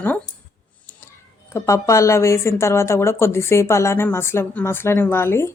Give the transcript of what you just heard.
పప్పు అలా వేసిన తర్వాత కూడా కొద్దిసేపు అలానే మసలనివ్వాలి.